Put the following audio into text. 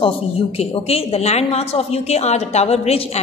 Of UK. Okay, the landmarks of UK are the Tower Bridge.